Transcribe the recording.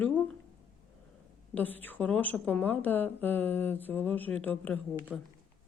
Досить хороша помада, зволожує добре губи.